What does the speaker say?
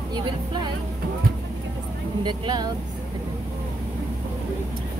You will fly in the clouds.